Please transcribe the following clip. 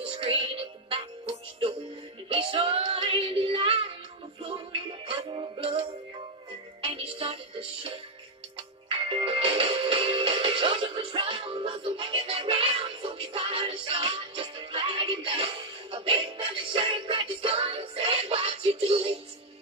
The screen at the back porch door, and he saw Andy lying on the floor in a puddle of blood, and he started to shake. Joseph Patrol was making their rounds, so he fired a shot just to flag him down. A big belly sheriff grabbed his gun and said, "What you doing?"